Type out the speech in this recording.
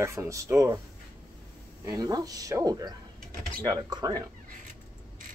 From the store, and my shoulder got a cramp.